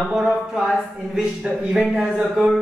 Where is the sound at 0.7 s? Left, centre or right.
Centre.